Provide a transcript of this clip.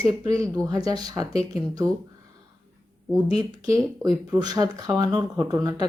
April 2007-এ কিন্তু উদিতকে ওই প্রসাদ খাওয়ানোর ঘটনাটা।